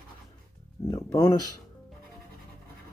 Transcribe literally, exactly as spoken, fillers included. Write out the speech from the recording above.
No bonus.